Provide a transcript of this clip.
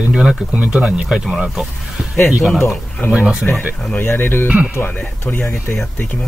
遠慮なくコメント欄に書いてもらうといいかなと思いますので、やれることはね、取り上げてやっていきま